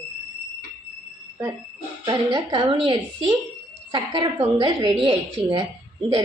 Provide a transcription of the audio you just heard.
பாருங்க, கவுனி அரிசி சர்க்கரை பொங்கல் ரெடி ஆயிடுச்சுங்க. இந்த